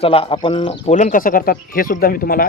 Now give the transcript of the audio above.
चला, आपण पोलन कसं करतात हे सुद्धा मी तुम्हाला.